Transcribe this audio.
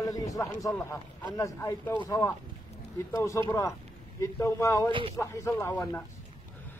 الذي يصلح نصلحه. الناس يدوا سواء، يدوا صبره، يدوا ما هو اللي يصلح يصلحوا الناس.